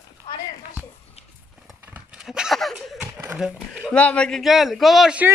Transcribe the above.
I didn't touch it. Lap back again. Go on, shoot.